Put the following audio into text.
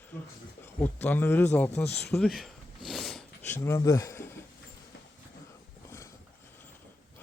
Otlarını veriyoruz, altını süpürdük. Şimdi ben de.